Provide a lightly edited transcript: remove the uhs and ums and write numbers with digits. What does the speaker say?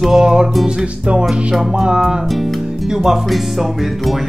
Órgãos estão a chamar e uma aflição medonha.